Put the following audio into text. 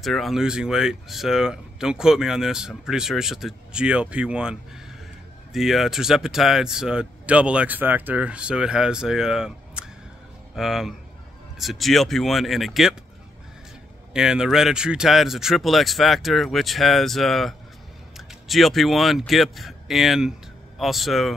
On losing weight, so don't quote me on this. I'm pretty sure it's just a GLP-1. The Tirzepatide's double X factor, so it has a it's a GLP-1 and a GIP. And the Retatrutide is a triple X factor, which has GLP-1, GIP, and also